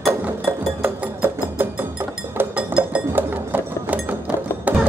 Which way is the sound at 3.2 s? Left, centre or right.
Right.